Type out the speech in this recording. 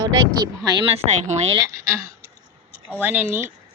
เราได้กีบหอยมาใส่หอยแล้วอ่ะ เอาไว้ในนี้